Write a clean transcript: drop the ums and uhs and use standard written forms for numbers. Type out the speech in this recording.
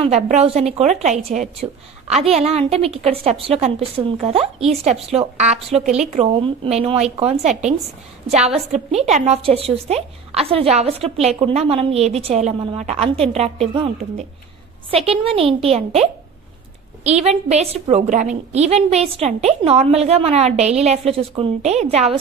Web బ్రౌజర్ని కూడా try చేయొచ్చు. అది ఎలా అంటే మీకు ఇక్కడ స్టెప్స్లో కనిపిస్తుంది కదా, ఈ స్టెప్స్లో యాప్స్లోకి వెళ్ళి chrome, menu icon, settings, జావాస్క్రిప్ట్ని turn off చేసి చూస్తే అసలు జావాస్క్రిప్ట్ లేకుండా మనం ఏది చేయలేమన్నమాట, అంత ఇంటరాక్టివ్గా ఉంటుంది. సెకండ్ వన్ ఏంటి అంటే event based programming. Event based అంటే నార్మల్గా మన డైలీ లైఫ్లో చూసుకుంటే జావా